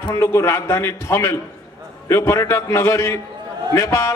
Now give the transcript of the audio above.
काठमाडौँको राजधानी ठमेल, यो पर्यटक नगरी नेपाल।